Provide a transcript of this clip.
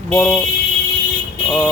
বড়।